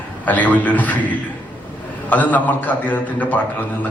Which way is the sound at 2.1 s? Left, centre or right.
Centre.